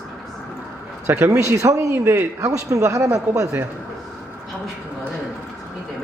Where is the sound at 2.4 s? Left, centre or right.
Right.